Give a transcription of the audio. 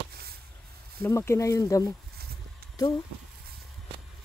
Lumaki na yung damo. Ito.